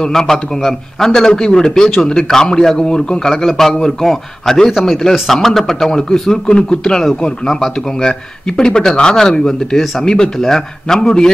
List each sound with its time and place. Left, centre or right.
0.1 s a man's voice: centre